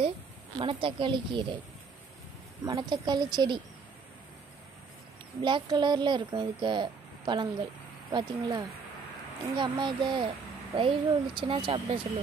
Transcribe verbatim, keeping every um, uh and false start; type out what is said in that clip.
மணத்தக்காளி கீரை, மணத்தக்காளி செடி பிளாக் கலரில் இருக்கும். இதுக்கு பழங்கள் பார்த்தீங்களா? எங்கள் அம்மா இதை வயிறு வலிச்சுன்னா சாப்பிட சொல்லுவாங்க.